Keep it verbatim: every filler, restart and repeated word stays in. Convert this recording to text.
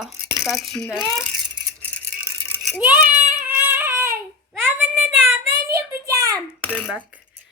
Bak şimdi. Ne? Yay! Ben bunu da ben yapacağım. Dur bak.